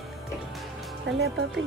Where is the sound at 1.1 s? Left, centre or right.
Right.